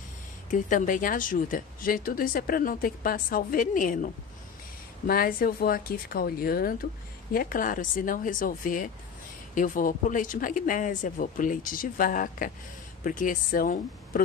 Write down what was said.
Que também ajuda. Gente, tudo isso é para não ter que passar o veneno. Mas eu vou aqui ficar olhando e, é claro, se não resolver, eu vou pro leite magnésia, vou pro leite de vaca, porque são